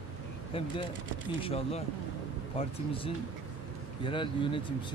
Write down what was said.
Hem de inşallah partimizin yerel yönetim.